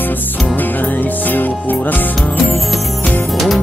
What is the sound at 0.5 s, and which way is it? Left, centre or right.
Music, left.